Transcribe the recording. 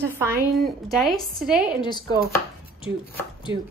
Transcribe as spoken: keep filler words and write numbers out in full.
To fine dice today and just go do, do.